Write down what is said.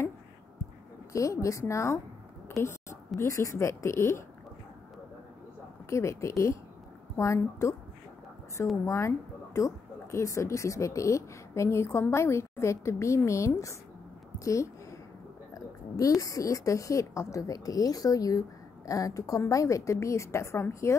Okay, just now, okay, this is vector A. Okay, vector A, 1, 2. So 1, 2. Okay, so this is vector A. When you combine with vector B means, okay, this is the head of the vector A. So you to combine vector B, you start from here.